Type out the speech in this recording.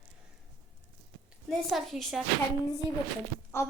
Neyse arkadaşlar, kendinize iyi bakın.